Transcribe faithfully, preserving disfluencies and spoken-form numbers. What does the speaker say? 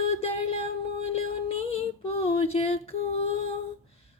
దళములు నీ పూజకు.